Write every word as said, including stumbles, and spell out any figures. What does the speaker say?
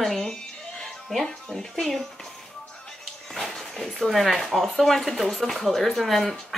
Money. Yeah, let me continue. Okay, so then I also went to Dose of Colors, and then